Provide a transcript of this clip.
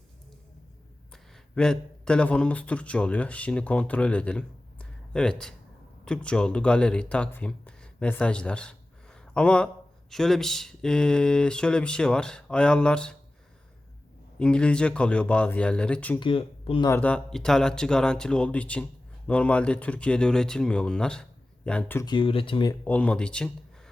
Ve telefonumuz Türkçe oluyor. Şimdi kontrol edelim. Evet. Türkçe oldu. Galeri, takvim, mesajlar. Ama şöyle bir şey var. Ayarlar İngilizce kalıyor bazı yerleri. Çünkü bunlar da ithalatçı garantili olduğu için normalde Türkiye'de üretilmiyor bunlar. Yani Türkiye üretimi olmadığı için.